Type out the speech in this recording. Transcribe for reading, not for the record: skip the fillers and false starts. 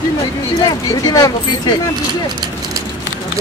पीछे देखो पीछे।